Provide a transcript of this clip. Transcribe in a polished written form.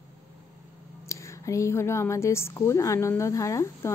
আর এই হলো আমাদের স্কুল আনন্দধারা। তো